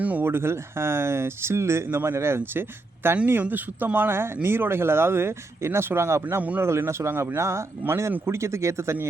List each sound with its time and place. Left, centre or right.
0.0 s speech: right
0.3 s speech: right
3.4 s speech: right